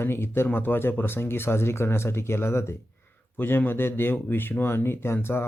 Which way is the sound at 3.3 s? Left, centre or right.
Left.